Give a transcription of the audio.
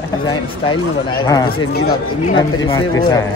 Design style में बनाया है, जैसे MG मार्ग जैसे वो है।